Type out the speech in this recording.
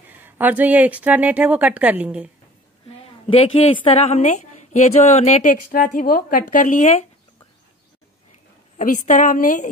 और जो ये एक्स्ट्रा नेट है वो कट कर लेंगे। देखिए इस तरह हमने ये जो नेट एक्स्ट्रा थी वो कट कर ली है। अब इस तरह हमने।